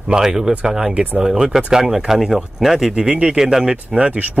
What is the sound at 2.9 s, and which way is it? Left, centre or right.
Speech, centre.